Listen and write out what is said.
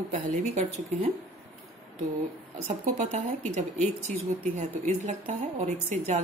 पहले भी कर चुके हैं, तो सबको पता है कि जब एक चीज होती है तो इज लगता है और एक से ज्यादा।